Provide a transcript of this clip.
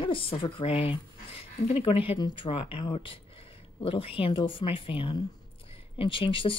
I have a silver gray. I'm going to go ahead and draw out a little handle for my fan and change the